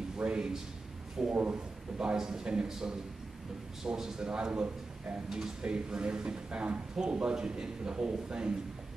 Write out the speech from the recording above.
Raised for the bicentennial. So the sources that I looked at, newspaper and everything, I found total budget in for the whole thing.